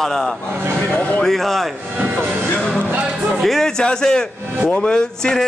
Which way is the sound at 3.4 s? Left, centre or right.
Centre.